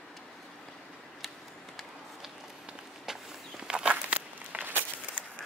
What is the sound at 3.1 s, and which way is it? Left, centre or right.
Walk, centre.